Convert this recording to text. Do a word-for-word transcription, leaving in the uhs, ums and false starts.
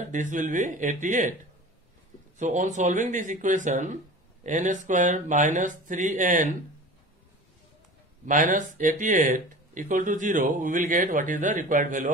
This will be eighty-eight. So on solving this equation, n square minus three n minus eighty-eight equal to zero, we will get what is the required value.